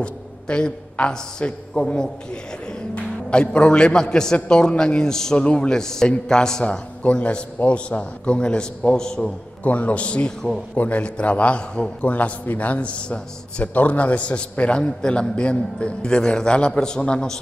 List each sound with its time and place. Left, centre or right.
0.0 s a man's voice: centre
7.0 s a man's voice: left
9.2 s a man's voice: left
12.1 s a man's voice: left